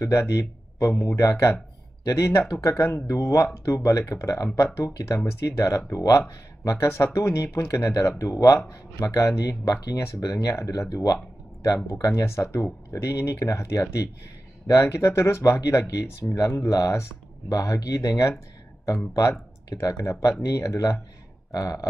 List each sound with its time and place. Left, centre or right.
0.0 s speech: left
4.6 s speech: left
9.9 s speech: left
10.2 s speech: left
14.8 s speech: left
19.7 s speech: left
21.5 s a sound: left